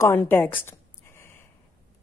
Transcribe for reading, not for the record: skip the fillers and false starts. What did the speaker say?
context.